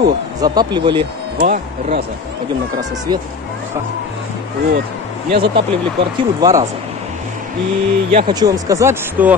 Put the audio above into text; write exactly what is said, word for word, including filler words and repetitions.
Затапливали два раза. Пойдем на красный свет. Вот. Меня затапливали квартиру два раза. И я хочу вам сказать, что